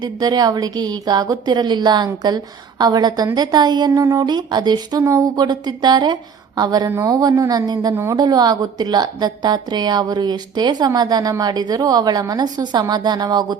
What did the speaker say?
ಇದ್ದರೆ ಅವಳಿಗೆ ಹೀಗಾಗುತ್ತಿರಲಿಲ್ಲ ಅಂಕಲ್. ಅವಳ ತಂದೆ ತಾಯಿಯನ್ನು ನೋಡಿ ಅದೆಷ್ಟು ನೋವು ಪಡುತ್ತಿದ್ದಾರೆ. ಅವರ ನೋವನ್ನು ನನ್ನಿಂದ ನೋಡಲು ಆಗುತ್ತಿಲ್ಲ. ದತ್ತಾತ್ರೇಯ ಅವರು ಎಷ್ಟೇ ಸಮಾಧಾನ ಮಾಡಿದರೂ ಅವಳ ಮನಸ್ಸು ಸಮಾಧಾನವಾಗುತ್ತಿಲ್ಲ.